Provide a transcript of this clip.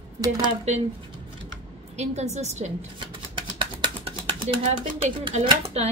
They have been inconsistent. They have been taking a lot of time.